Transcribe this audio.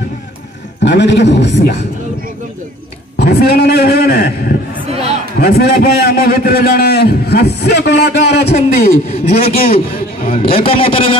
ଆମେ ଟିକେ ହସିବା। ହସିବା ନା ନାଇଁ ଭାଇମାନେ? ହସିବା ପାଇଁ ଆମ ଭିତରେ ଜଣେ ହାସ୍ୟ କଳାକାର ଅଛନ୍ତି, ଯିଏକି ଏକମତରେ।